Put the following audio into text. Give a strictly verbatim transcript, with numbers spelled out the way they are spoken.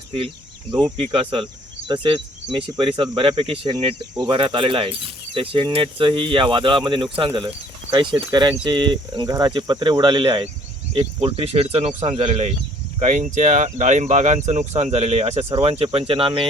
असतील, गहू पीक असेल, तसेच मेशी परिसरात बऱ्यापैकी शेडनेट उभारण्यात आलेलं आहे. त्या शेडनेटचंही या वादळामध्ये नुकसान झालं. काही शेतकऱ्यांचे घराचे पत्रे उडालेले आहेत. एक पोल्ट्री शेडचं नुकसान झालेलं आहे. काहींच्या डाळिंब बागांचं नुकसान झालेलं आहे. अशा सर्वांचे पंचनामे.